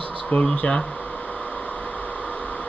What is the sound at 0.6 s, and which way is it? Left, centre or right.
Speech, left.